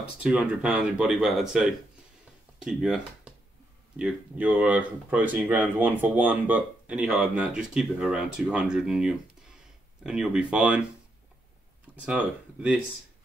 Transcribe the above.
Up to 200 pounds in body weight, I'd say keep your protein grams 1 for 1, but any higher than that, just keep it around 200 and you'll be fine. So this